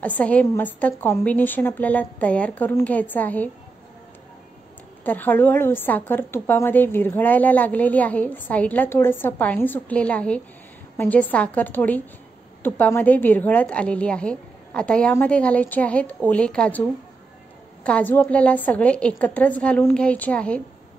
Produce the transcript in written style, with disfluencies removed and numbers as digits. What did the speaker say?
असं हे मस्त कॉम्बिनेशन आपल्याला तयार करून घ्यायचं आहे. तर हळूहळू साखर तुपामध्ये विरघळायला लागलेली आहे. साईडला थोडंसं पाणी सुटलेलं आहे, म्हणजे साखर थोडी तुपामध्ये विरघळत आलेली आहे. आता यामध्ये घालायचे आहेत ओले काजू. काजू आपल्याला सगळे एकत्रच घालून घ्यायचे आहेत.